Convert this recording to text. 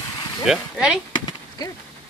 Yeah. Ready? Good.